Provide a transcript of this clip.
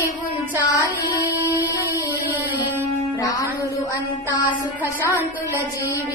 ఉంచాలి. ప్రాణులు అంతా సుఖశాంతుల జీవి.